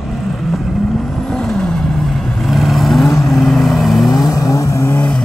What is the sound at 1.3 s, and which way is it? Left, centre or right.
Vehicle, centre.